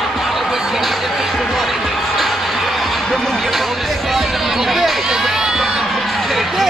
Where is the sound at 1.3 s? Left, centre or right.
Centre.